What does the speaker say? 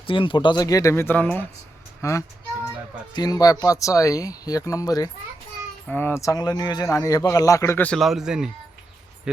3 फुटाचा gate आहे मित्रांनो. हां, 3 बाय 5चा आहे. एक नंबर आहे. चांगलं नियोजन. आणि हे बघा, लाकडं कसे लावले त्यांनी. हे.